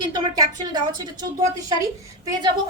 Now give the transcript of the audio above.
কিন্তু আমার ক্যাপশনে দেওয়া আছে। এটা 14 হাতের শাড়ি পেয়ে যাবো।